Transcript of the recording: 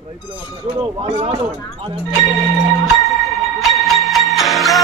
చూడు వాళ్ళు కాదు.